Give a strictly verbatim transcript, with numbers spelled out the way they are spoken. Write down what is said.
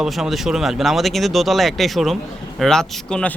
অবশ্যই আমাদের শোরুমে আসবেন। আমাদের কিন্তু দোতলা একটাই শোরুম, রাজকন্যা।